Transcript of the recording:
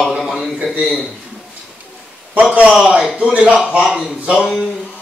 Taona mang inge kati. Pakai, tuni lah phat in jong,